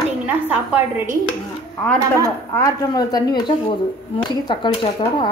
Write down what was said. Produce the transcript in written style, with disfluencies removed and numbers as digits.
பார்த்தீங்கன்னா சாப்பாடு ready. 6 tumbler தண்ணி வச்சா போதும். மூச்சிக்கு தக்காளி சாத்தோட.